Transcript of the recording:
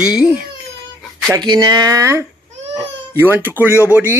Sakina, you want to cool your body?